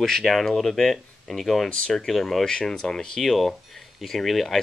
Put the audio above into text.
Squish down a little bit and you go in circular motions on the heel, you can really